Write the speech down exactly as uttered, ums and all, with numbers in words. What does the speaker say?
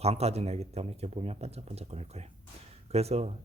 광까지 내기 때문에 이렇게 보면 반짝반짝거릴 거예요. 그래서.